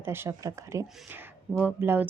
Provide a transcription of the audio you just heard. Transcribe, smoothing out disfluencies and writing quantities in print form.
अशा प्रकारे व ब्लाऊज.